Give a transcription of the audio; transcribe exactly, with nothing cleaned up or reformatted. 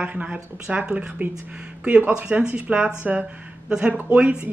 Pagina hebt op zakelijk gebied, kun je ook advertenties plaatsen. Dat heb ik ooit.